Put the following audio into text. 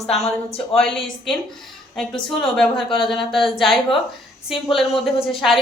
আমাদের হচ্ছে oily skin, একটু সুনো ব্যবহার করা যায় না। তা যাই হোক, সিম্পলের মধ্যে হচ্ছে শাড়ি।